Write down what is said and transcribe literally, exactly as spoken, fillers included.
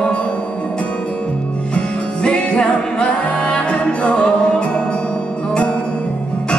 Think I might know.